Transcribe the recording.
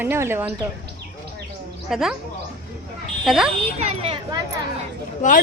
అన్నీ వాళ్ళే వాంతో కదా కదా వాడు.